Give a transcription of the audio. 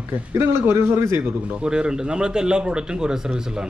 Okay, ഇത് നിങ്ങൾ courier service ചെയ്ത് കൊടുക്കുന്നുണ്ടോ? കൊറിയർ ഉണ്ട്. നമ്മളത്തെ എല്ലാ പ്രോഡക്റ്റും കൊറിയർ സർവീസുള്ളതാണ്.